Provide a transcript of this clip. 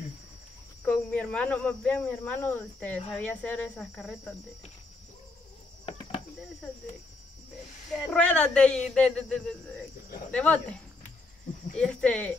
Con mi hermano, más bien mi hermano sabía hacer esas carretas de ruedas de bote. Y